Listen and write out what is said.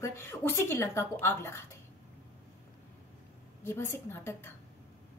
उसी की लंका को आग लगा दे। ये बस एक नाटक था।